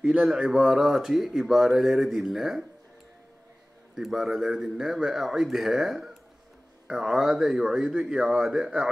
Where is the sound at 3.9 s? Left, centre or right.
Centre.